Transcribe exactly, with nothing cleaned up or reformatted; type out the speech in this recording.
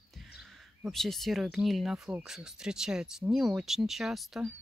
Вообще серая гниль на флоксах встречается не очень часто.